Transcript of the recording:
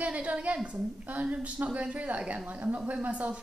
Getting it done again because I'm just not going through that again. Like, I'm not putting myself